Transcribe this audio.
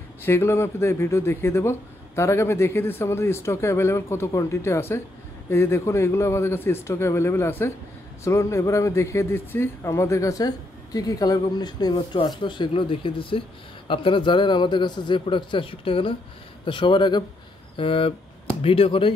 সেগুলো আমি আপনাদের ভিডিও দেখিয়ে দেবো। তার আগে আমি দেখিয়ে দিচ্ছি আমাদের স্টকে অ্যাভেলেবেল কত কোয়ান্টিটি আছে। এই যে দেখুন, এগুলো আমাদের কাছে স্টকে অ্যাভেলেবেল আছে। চলুন এবার আমি দেখিয়ে দিচ্ছি আমাদের কাছে কী কী কালার কম্বিনেশন এইমাত্র আসলো সেগুলো দেখিয়ে দিচ্ছি। আপনারা জানেন আমাদের কাছে যে প্রোডাক্ট আসুক না কেন, তা সবার আগে ভিডিও করে।